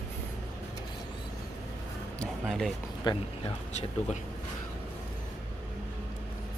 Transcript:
นี่หมายเลขแป้นเดี๋ยวเช็ดดูก่อน